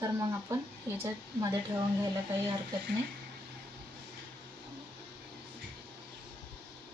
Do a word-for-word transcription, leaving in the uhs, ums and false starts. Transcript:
तर मग आपण याच्यामध्ये ठेवून घ्यायला काही हरकत नाही.